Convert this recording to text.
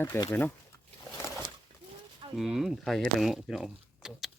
เติบเลยเนาะ ไข่เห็ดละโงกพี่น้อง